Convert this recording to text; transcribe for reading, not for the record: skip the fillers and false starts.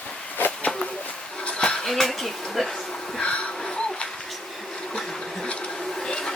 여기 이렇게.